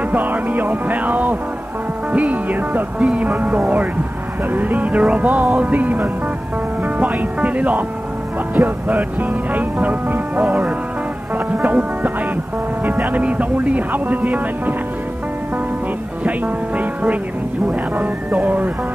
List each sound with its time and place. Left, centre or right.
0.1 s music: right
6.8 s speech: right
8.5 s music: right
11.3 s speech: right
13.0 s music: right
16.3 s speech: right
17.9 s music: right